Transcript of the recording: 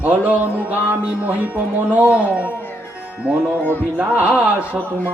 ফল অনুগামী মহিপ মন, মন অভিলাষ।